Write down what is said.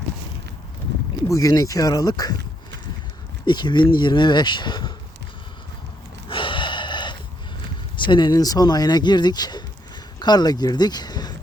Bugün 2 Aralık 2025. Senenin son ayına girdik. Karla girdik.